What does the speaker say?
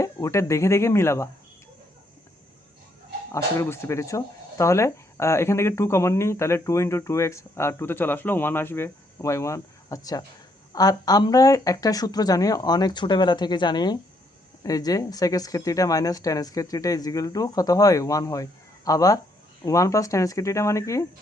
ওটা দেখে দেখে মিলাবা। আশা করি বুঝতে পেরেছো। তাহলে এখান থেকে টু কমন নিই, তাহলে two into two x, আর টুতে চলে আসলো, ওয়ান আসবে, ওয়াই ওয়ান। আচ্ছা, আর আমরা একটা সূত্র জানি, অনেক ছোটোবেলা থেকে জানি, এই যে sec square theta minus tan square theta is equal to কত হয়? ওয়ান হয়। আবার one plus tan square theta মানে কি?